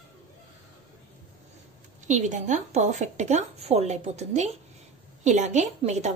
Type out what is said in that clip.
ఈ విధంగా పర్ఫెక్ట్గా ఫోల్డ్ అయిపోతుంది. ఇలాగే మిగతా